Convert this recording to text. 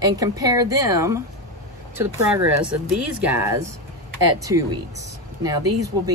And compare them to the progress of these guys at 2 weeks. Now these will be